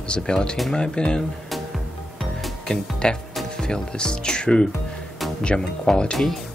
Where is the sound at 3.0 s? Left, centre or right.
Centre.